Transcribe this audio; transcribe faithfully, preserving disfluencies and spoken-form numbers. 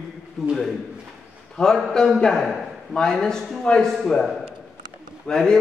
To रहेगी। Third term क्या है? Minus two y square. Variable.